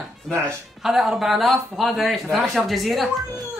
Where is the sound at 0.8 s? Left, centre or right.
Centre.